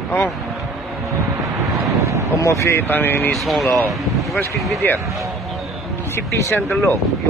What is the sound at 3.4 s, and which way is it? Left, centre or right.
Speech, centre.